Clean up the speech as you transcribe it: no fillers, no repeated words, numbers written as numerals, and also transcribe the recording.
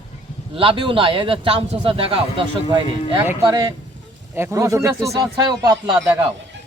লাভিও নাই, এই যে চামচোচা দেখাও দর্শক ভাইরে, একবারে এখনই তো রসুনের দেখতেছি। চোচা পাতলা দেখাও।